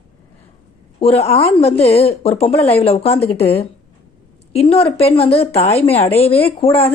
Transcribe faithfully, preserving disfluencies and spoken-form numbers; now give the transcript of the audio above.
ஒரு ஆண் வந்து ஒரு பொம்பளை லைவில் உட்காந்துக்கிட்டு இன்னொரு பெண் வந்து தாய்மை அடையவே கூடாது.